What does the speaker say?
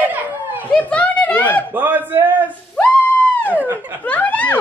Keep blowing it up! Blow it, sis! Woo! Blow it out!